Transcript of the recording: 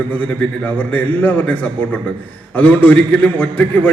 എന്നതിന് പിന്നിൽ അവരുടെ എല്ലാവരുടെയും സപ്പോർട്ടുണ്ട്. അതുകൊണ്ട് ഒരിക്കലും ഒറ്റയ്ക്ക്.